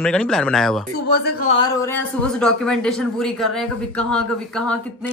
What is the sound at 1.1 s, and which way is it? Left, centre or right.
Speech, left.